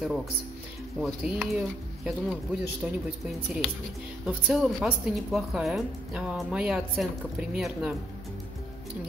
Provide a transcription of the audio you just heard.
Рокс. Вот, и я думаю, будет что-нибудь поинтереснее. Но в целом паста неплохая. Моя оценка примерно, не